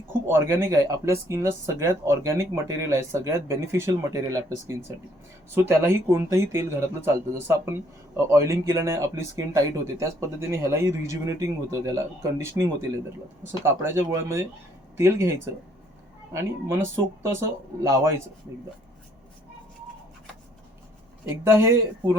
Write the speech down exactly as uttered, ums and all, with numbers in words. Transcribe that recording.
खूप ऑर्गॅनिक आहे. आपल्या स्किनला सगळ्यात ऑर्गॅनिक मटेरियल आहे, सगळ्यात बेनिफिशियल मटेरियल आहे आपल्या स्किनसाठी. सो त्यालाही कोणतंही तेल घरातलं चालतं. जसं आपण ऑइलिंग केल्याने आपली स्किन टाईट होते, त्याच पद्धतीने ह्यालाही रिज्युमिनेटिंग होतं, त्याला कंडिशनिंग होते लेदरला. असं कापडाच्या बोळ्यामध्ये तेल घ्यायचं आणि मनसोक्त असं लावायचं. एकदा एकदा हे पूर्ण.